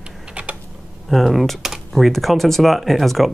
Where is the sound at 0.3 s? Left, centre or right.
Right.